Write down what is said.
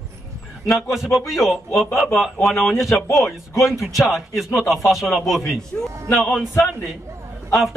Na kwa sababu hiyo wababa wanaonyesha boys going to church is not a fashionable thing. Now on Sunday after